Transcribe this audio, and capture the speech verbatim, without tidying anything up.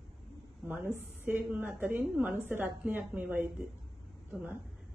මිනිස්සුන් අතරින් මනුස්ස රත්නයක් මේ වෛද්‍යතුමා.